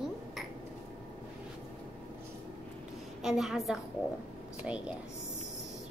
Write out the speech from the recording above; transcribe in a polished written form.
And it has a hole, so I guess.